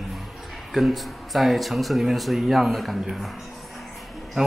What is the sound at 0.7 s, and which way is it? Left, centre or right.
A man's voice, centre.